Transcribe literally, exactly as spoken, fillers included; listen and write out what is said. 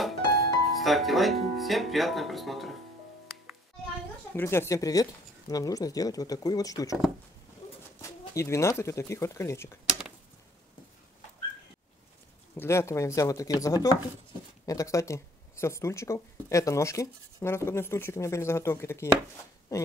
Ставьте лайки. Всем приятного просмотра. Друзья, всем привет! Нам нужно сделать вот такую вот штучку. И двенадцать вот таких вот колечек. Для этого я взял вот такие вот заготовки. Это, кстати, все с стульчиков. Это ножки на раскладной стульчик у меня были заготовки такие. Они